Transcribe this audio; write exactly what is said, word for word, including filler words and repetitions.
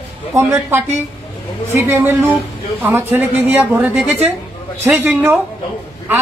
Comrade party সিপিএমের লোক আমার ছেলেকে গিয়া ঘরে দেখেছে, সেই জন্য।